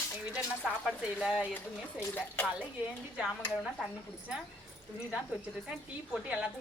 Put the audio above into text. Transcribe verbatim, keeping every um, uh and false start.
எங்கள் வீட்டில் என்ன சாப்பாடு செய்யலை, எதுவுமே செய்யலை. காலைல ஏந்தி ஜாமான் கழுவுனா தண்ணி குடித்தேன், துணி தான் துவைச்சிட்டு இருக்கேன். டீ போட்டு எல்லாத்துக்கும்.